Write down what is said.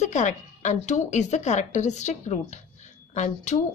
And 2 is the characteristic root, and 2